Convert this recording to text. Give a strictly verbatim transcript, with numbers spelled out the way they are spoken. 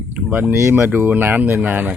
วันนี้มาดูน้ำในนานะ